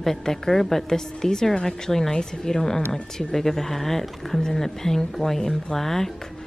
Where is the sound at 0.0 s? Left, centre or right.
Centre.